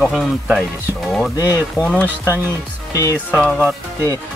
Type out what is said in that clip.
本体でしょ。で、この下にスペーサーがあって、